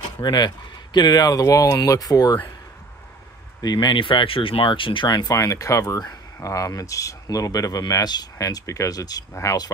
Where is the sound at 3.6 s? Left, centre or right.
Left.